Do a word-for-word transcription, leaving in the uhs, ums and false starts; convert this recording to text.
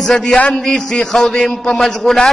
زدیان دی، فی خوضهم، په مشغولا.